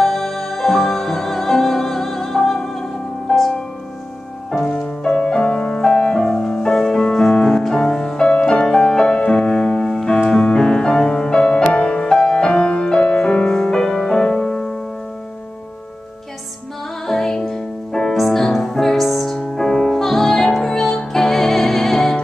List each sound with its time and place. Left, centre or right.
0.0 s music: centre
3.3 s music: centre
4.5 s music: centre
17.0 s music: centre